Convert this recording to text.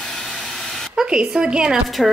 Okay, so again, after